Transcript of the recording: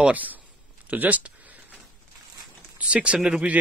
तो just 600 rupees.